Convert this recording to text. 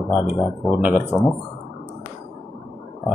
पालिकाको नगर प्रमुख।